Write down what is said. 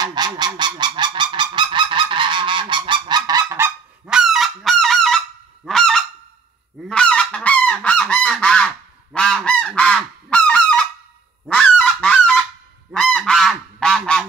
(no speech)